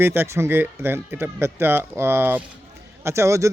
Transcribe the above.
বেত একসঙ্গে দেখেন, এটা বেতটা আচ্ছা ও যদি।